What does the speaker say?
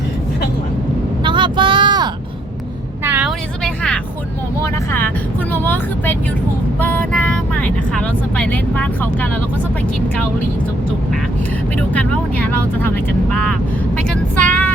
ข้างหลัง น้องฮาร์เปอร์ นะวันนี้จะไปหาคุณโมโม่นะคะ คุณโมโม่คือเป็นยูทูบเบอร์หน้าใหม่นะคะ เราจะไปเล่นบ้านเขากันแล้วเราก็จะไปกินเกาหลีจุกๆนะ ไปดูกันว่าวันนี้เราจะทำอะไรกันบ้าง ไปกันจ้า